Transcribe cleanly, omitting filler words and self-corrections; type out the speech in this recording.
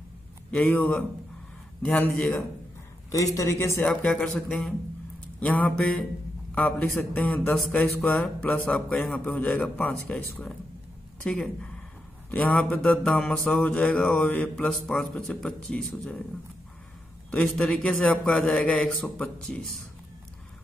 यही होगा, ध्यान दीजिएगा। तो इस तरीके से आप क्या कर सकते हैं, यहाँ पे आप लिख सकते हैं 10 का स्क्वायर प्लस आपका यहाँ पे हो जाएगा 5 का स्क्वायर, ठीक है। तो यहाँ पे 10 धाम 100 हो जाएगा और ये प्लस 5 पचे 25 हो जाएगा। तो इस तरीके से आपका आ जाएगा 125।